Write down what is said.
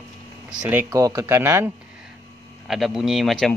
Selekor ke kanan, ada bunyi macam.